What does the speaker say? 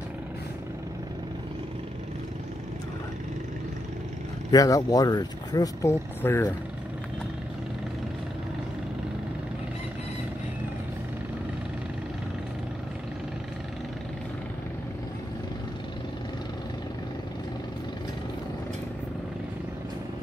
Yeah, that water is crystal clear.